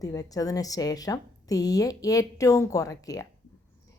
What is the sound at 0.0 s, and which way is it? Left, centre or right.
Speech, centre.